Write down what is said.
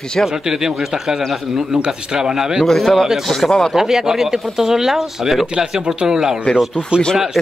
La suerte que teníamos que estas casas nunca cistraba nave. Nunca cistraba, se escapaba todo. Había corriente por todos los lados. Había ventilación por todos los lados. Pero tú fuiste.